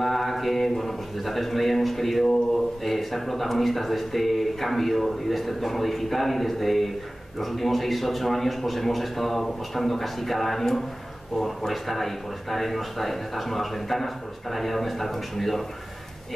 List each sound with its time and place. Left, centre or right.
0.0 s a man's voice: centre